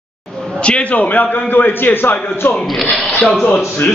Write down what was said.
接着我们要跟各位介绍一个重点，叫做磁。